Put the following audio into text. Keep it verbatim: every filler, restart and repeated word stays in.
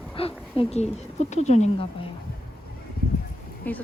헉, 여기 포토존인가 봐요. 여기서.